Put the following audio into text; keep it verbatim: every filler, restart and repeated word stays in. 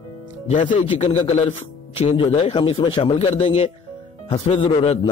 जैसे ही चिकन का colour change हो जाए हम इसमें शामिल कर देंगे हस्बे ज़रूरत।